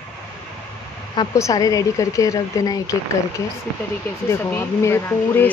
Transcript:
आपको सारे रेडी करके रख देना एक एक करके। इसी तरीके से देखो अभी मेरे पूरे।